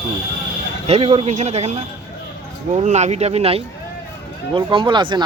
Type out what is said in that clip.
Heavy গরু কিনছে না, দেখেন না গরু নাভি টাভি নাই, গোল কম্বল আছে।